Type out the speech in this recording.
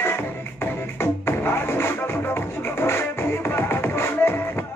आज।